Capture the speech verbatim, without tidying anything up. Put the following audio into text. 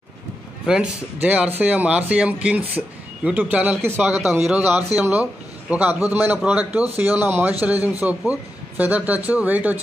Friends, J R C M R C M Kings YouTube ఛానల్కి స్వాగతం. ఈరోజు ఆర్సీఎంలో ఒక అద్భుతమైన product Siona moisturising soap, feather touch, weight వచ్చి.